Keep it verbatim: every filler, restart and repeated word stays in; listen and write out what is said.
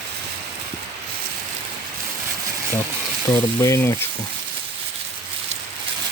Так, в торбиночку.